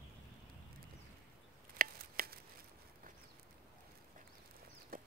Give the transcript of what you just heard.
(no speech)